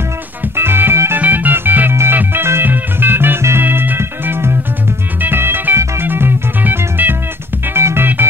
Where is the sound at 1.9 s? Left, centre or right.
Right.